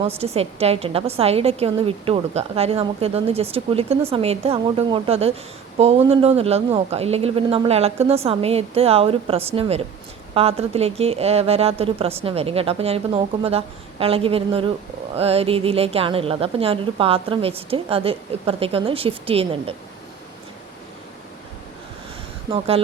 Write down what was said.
Almost സെറ്റായിട്ടുണ്ട്. അപ്പോൾ സൈഡൊക്കെ ഒന്ന് വിട്ടു കൊടുക്കുക. കാര്യം നമുക്കിതൊന്ന് ജസ്റ്റ് കുലുക്കുന്ന സമയത്ത് അങ്ങോട്ടും ഇങ്ങോട്ടും അത് പോകുന്നുണ്ടോ എന്നുള്ളത് നോക്കാം. ഇല്ലെങ്കിൽ പിന്നെ നമ്മൾ ഇളക്കുന്ന സമയത്ത് ആ ഒരു പ്രശ്നം വരും, പാത്രത്തിലേക്ക് വരാത്തൊരു പ്രശ്നം വരും കേട്ടോ. അപ്പോൾ ഞാനിപ്പോൾ നോക്കുമ്പോൾ ദാ ഇളകി വരുന്നൊരു രീതിയിലേക്കാണ് ഉള്ളത്. അപ്പോൾ ഞാനൊരു പാത്രം വെച്ചിട്ട് അത് ഇപ്പുറത്തേക്കൊന്ന് ഷിഫ്റ്റ് ചെയ്യുന്നുണ്ട്. നോക്കാമല്ലോ.